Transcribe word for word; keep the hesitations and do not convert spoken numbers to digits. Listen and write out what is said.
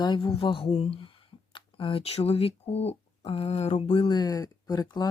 Зайву вагу. Е, Чоловіку е, робили перекладку.